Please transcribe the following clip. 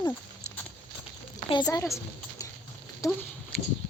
Я зараз йду.